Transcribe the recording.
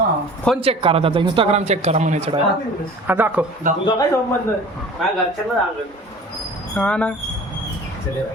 Phone check करा त्याचा, Instagram check करा म्हणायचं डायरेक्ट. हा, दाखव. तुझा काय संबंध? माझ्या घरच्यांना सांगेल. हा ना.